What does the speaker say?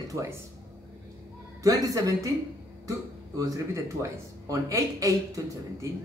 Twice. 2017 it was repeated twice on 8/8/2017.